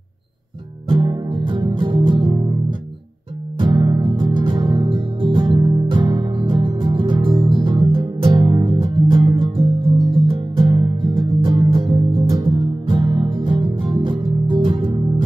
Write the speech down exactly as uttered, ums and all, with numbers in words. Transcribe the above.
(no speech)